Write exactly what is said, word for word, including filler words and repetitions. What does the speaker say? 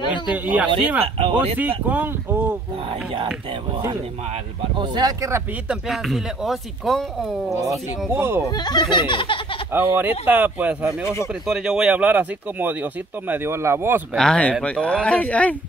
Este, y así va, o sí con o... Cállate vos, animal barbudo. O sea que rapidito empieza a decirle o si con o o si cudo. Sí. Ahorita, pues, amigos suscriptores, yo voy a hablar así como Diosito me dio la voz, ¿verdad? Ay, pues, Entonces, ay, ay.